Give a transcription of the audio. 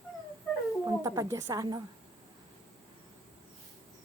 Punta pa dyan sa ano.